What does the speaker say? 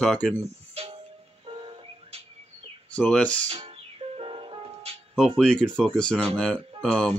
Talking. So let's hopefully you could focus in on that.